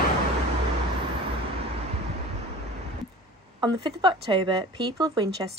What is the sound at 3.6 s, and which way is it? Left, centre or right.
A woman's voice, centre.